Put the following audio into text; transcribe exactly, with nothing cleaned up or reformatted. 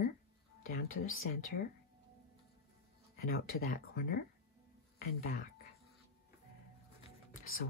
Down to the center and out to that corner and back. So